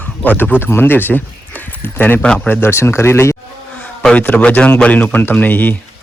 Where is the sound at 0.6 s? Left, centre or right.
Left.